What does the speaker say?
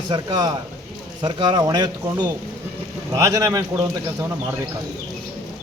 ಸರ್ಕಾರ ಹೊಣೆ ಹೊತ್ತುಕೊಂಡು ರಾಜೀನಾಮೆ ಕೊಡುವಂಥ ಕೆಲಸವನ್ನು ಮಾಡಬೇಕಾಗಿದೆ.